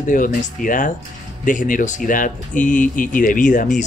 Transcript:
De honestidad, de generosidad y de vida misma.